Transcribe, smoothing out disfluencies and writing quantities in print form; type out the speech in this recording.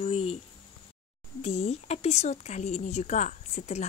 Di episod kali ini juga, setelah